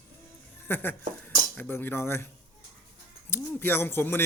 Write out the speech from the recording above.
ให้เบิ่งพี่น้องเอ้ย เพียขมๆ มื้อนี้